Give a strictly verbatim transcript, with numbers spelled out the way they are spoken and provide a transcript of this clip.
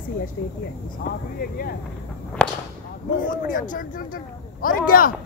है, स्ट्रेट ही है। बहुत बढ़िया, चल चल चल। अरे क्या?